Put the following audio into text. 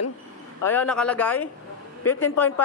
Ayun, nakalagay. 15.5.